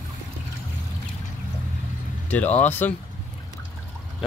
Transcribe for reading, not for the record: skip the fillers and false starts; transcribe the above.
Did awesome.